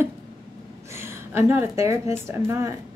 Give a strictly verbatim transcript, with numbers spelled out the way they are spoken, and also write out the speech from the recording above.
I'm not a therapist. I'm not.